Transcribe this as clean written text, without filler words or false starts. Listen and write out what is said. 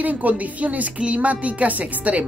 En condiciones climáticas extremas.